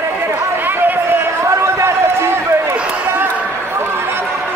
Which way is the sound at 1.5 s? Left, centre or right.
Right.